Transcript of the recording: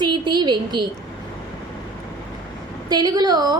సీతి వెంకి. తెలుగులో.